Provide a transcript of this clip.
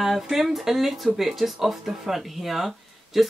I've trimmed a little bit just off the front here, just